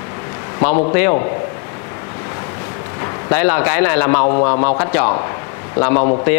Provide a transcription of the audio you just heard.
Màu mục tiêu. Đây là cái này là màu khách chọn, là màu mục tiêu.